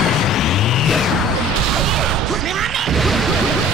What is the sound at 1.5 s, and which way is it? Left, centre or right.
Smash, right.